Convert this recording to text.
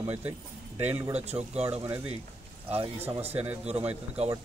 అవుతాయి. డ్రైన్లు కూడా చోక్ కావడం అనేది ఈ సమస్య అనేది దూరం అవుతుంది. కాబట్టి.